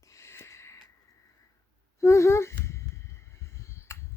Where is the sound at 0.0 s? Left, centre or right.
Left.